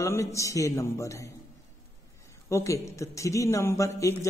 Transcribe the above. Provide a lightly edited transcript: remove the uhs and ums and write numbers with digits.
में 6 नंबर है। ओके, तो 3 नंबर एक।